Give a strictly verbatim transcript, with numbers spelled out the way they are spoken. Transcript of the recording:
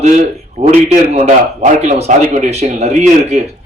வந்து ஓடிக்கிட்டே இருக்கணும்டா, வாழ்க்கையில் நம்ம சாதிக்க வேண்டிய விஷயங்கள் நிறைய இருக்கு.